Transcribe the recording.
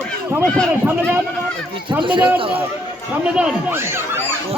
সমস্যা নেই, সামনে যান, সামনে যান, সামনে যান।